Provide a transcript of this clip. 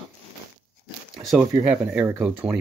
So if you're having error code 20.